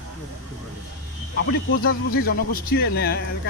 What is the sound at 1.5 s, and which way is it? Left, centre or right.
Speech, left.